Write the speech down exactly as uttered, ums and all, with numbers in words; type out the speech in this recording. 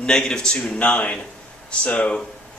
Negative two, nine. So